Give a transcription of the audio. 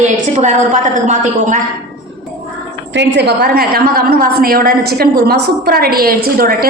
ஆயிடுச்சு. இப்போ வேற ஒரு பாத்திரத்துக்கு மாற்றிக்கோங்க. ஃப்ரெண்ட்ஸ், இப்போ பாருங்கள், கம கமனு வாசனையோட இந்த சிக்கன் குருமா சூப்பராக ரெடி ஆயிடுச்சு. இதோட.